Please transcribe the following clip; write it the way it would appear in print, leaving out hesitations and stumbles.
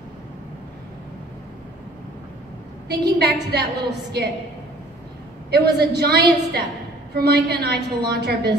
Thinking back to that little skit, it was a giant step for Micah and I to launch our business.